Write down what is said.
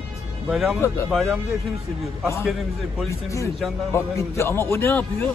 Bayrağımızı hepimiz seviyoruz. Askerimizi, polisimizi, jandarmalarımızı. Bak bitti ama o ne yapıyor?